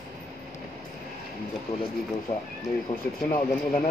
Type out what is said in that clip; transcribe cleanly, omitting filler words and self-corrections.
Hindi katulad dito sa may Concepcion na ulan-ulan na.